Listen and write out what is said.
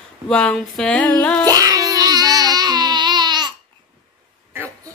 One fell off.